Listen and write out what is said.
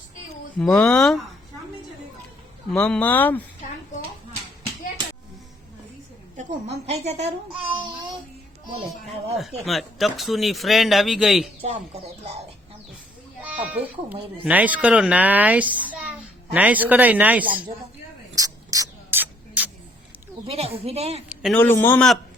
મમ મમ. તો મમ ખાઈ જા તારું બોલે. આવ આવ કે. તક્ષુની ફ્રેન્ડ આવી ગઈ. ચામ કરે એટલે આવે. આમ તો આ ભૂખું મર્યું. નાઈસ કરો, નાઈસ નાઈસ કરાય, નાઈસ. આમ જો તો. ઊભી રે, ઊભી રે. એનું ઓલું મમ આપ.